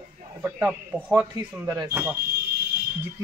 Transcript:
दुपट्टा बहुत ही सुंदर है इसका। जितनी।